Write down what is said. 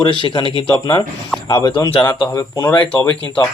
করে সেখানে কিন্তু আপনার আবেদন জানাতে হবে পুনরায়, তবে কিন্তু।